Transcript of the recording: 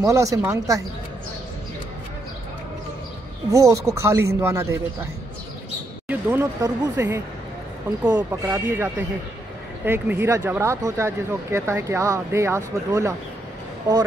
मौला से मांगता है वो उसको खाली हिंदवाना दे देता है। जो दोनों तरबूज़े हैं उनको पकड़ा दिए जाते हैं। एक में हीरा जवरात होता है जिसको कहता है कि आ दे आसवदौला, और।